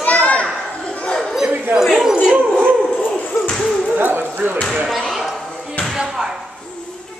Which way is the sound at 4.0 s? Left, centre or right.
Right.